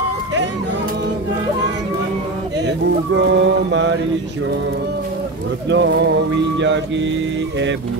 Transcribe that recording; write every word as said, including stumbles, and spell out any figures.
E bugo maricho, Ruoth nowinja gi e.